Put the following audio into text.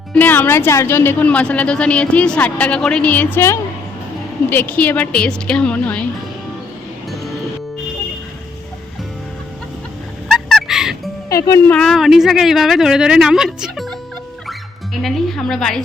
মানে আমরা চারজন দেখুন মশলা দোসা নিয়েছি, 60 টাকা করে নিয়েছে। দেখি এবার টেস্ট কেমন হয়। এখন মা অনিশাকে এইভাবে ধরে ধরে নামাচ্ছে। ফাইনালি আমরা বাড়ি।